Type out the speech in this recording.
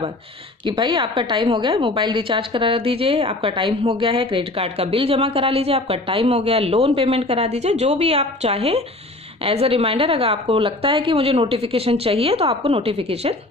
कि भाई आपका टाइम हो गया, मोबाइल रिचार्ज करा दीजिए, आपका टाइम हो गया है, क्रेडिट कार्ड का बिल जमा करा लीजिए, आपका टाइम हो गया, लोन पेमेंट करा दीजिए, जो भी आप चाहे। As a reminder अगर आपको लगता है कि मुझे नोटिफिकेशन चाहिए तो आपको नोटिफिकेशन।